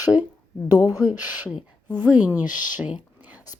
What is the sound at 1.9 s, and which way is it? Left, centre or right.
A woman's voice, right.